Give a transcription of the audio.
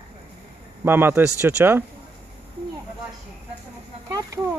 Mama to jest ciocia? Nie. Tato.